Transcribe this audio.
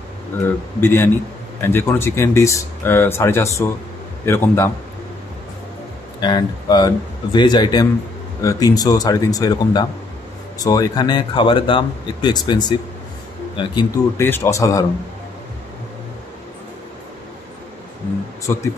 Biryani and যে কোনো chicken dish 450 এরকম দাম, and veg item 300, 350 এরকম দাম। সো এখানে খাবারের দাম একটু এক্সপেন্সিভ, কিন্তু টেস্ট অসাধারণ সত্যি।